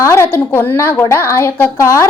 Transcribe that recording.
అతను కొన్నా కూడా ఆ యొక్క కార్.